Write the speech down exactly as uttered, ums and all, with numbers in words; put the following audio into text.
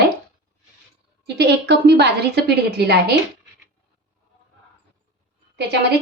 इथे एक कप मी बाजरीचं पीठ घेतलेलं आहे. त्याच्यामध्ये.